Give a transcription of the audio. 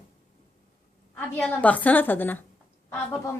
Abi yalan. Baksana tadına. Aa, babam.